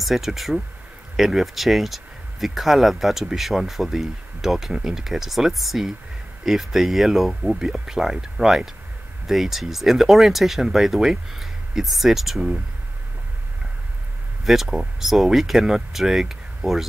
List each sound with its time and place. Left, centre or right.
0.0 s speech: centre
14.4 s speech: centre